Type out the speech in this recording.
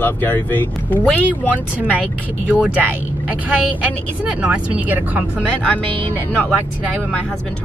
Love Gary Vee. We want to make your day, okay? And isn't it nice when you get a compliment? I mean, not like today when my husband told